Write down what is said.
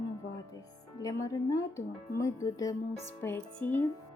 Для маринаду ми додамо спеції.